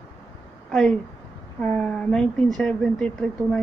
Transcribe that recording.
Ay, 1973 to.